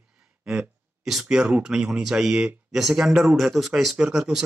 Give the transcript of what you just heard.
Square root नहीं होनी चाहिए। जैसे कि अंडर रूट है तो उसका स्क्वायर करके उसे।